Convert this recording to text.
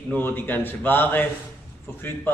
Nur die ganze Ware verfügbar.